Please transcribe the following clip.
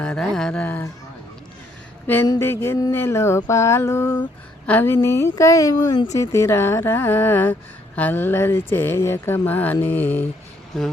రారా. వెండి గిన్నెలో పాలు అవి నీకై ఉంచితిరారా, అల్లరి చేయక మాని.